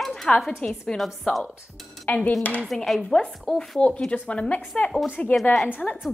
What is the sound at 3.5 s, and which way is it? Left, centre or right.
Speech, centre.